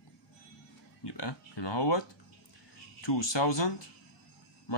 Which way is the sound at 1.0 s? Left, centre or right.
Left.